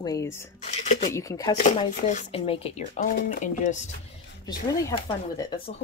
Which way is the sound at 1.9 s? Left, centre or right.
Left.